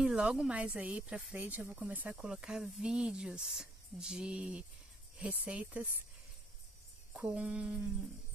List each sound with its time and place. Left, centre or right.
0.0 s speech: centre
1.3 s speech: right
2.1 s speech: centre
7.2 s speech: centre